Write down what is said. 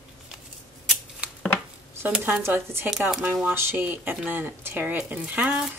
Sometimes I like to take out my washi and then tear it in half.